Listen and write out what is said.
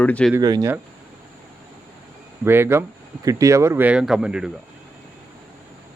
ചെയ്ത് കഴിഞ്ഞാൽ വേഗം കിട്ടിയവർ വേഗം കമന്റ് ഇടുക.